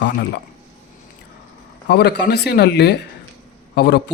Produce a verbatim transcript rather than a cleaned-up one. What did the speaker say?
ಕಾಣಲ್ಲ. ಅವರ ಕನಸಿನಲ್ಲಿ ಅವರ.